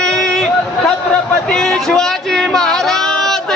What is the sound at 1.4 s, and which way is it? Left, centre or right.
Music, centre.